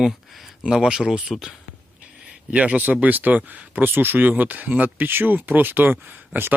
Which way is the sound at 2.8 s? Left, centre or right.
Right.